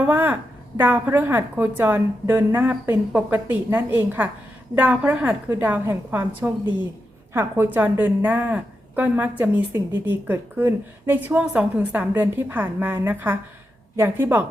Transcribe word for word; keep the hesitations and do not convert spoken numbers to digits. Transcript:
ว่าดาวพฤหัสโคจรเดินหน้าเป็นปกตินั่นเองค่ะ ดาวพฤหัสคือดาวแห่งความโชคดี หากโคจรเดินหน้าก็มักจะมีสิ่งดีๆ เกิดขึ้นในช่วง สองถึงสาม เดือนที่ผ่านมานะคะ อย่างที่บอก